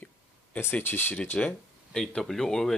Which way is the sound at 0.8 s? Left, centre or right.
Left.